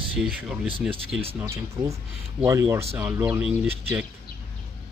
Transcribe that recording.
Your listening skills not improve while you are learning English, check.